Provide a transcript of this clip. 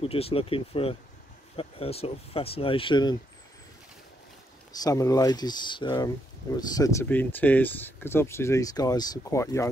Just looking for a sort of fascination, and some of the ladies were said to be in tears because obviously these guys are quite young.